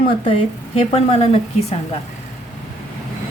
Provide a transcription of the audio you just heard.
मतं आहेत हे पण मला नक्की सांगा.